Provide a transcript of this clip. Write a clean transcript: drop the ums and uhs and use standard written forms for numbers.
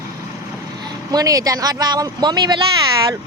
มื้อนี้จันออดว่าบ่มีเวลา